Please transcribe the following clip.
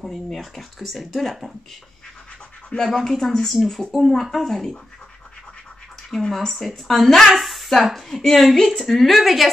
Qu'on ait une meilleure carte que celle de la banque. La banque est un 10, il nous faut au moins un valet. Et on a un 7, un As et un 8, le Vegas.